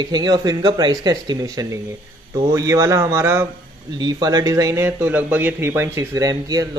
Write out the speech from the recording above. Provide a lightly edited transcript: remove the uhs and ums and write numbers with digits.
देखेंगे और फिर इनका प्राइस का एस्टिमेशन लेंगे। तो ये वाला हमारा लीफ वाला डिज़ाइन है, तो लगभग ये 3.6 ग्राम की है।